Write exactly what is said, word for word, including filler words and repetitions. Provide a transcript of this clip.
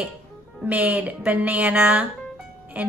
Made banana and